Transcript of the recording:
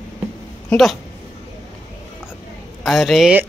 Hung ta. Are.